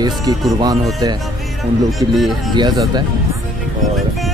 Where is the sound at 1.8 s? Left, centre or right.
Centre.